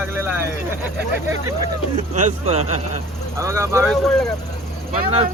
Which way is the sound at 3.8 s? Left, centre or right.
Centre.